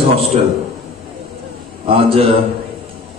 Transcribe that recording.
Hostel. आज।